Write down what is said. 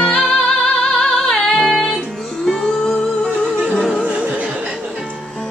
And